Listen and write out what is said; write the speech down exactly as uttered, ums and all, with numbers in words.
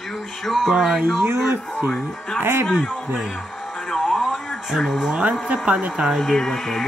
But you see everything. And once upon a time there was a